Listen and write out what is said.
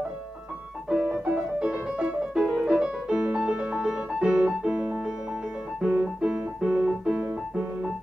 (no speech)